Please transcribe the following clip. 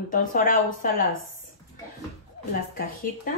Entonces ahora usa las cajitas.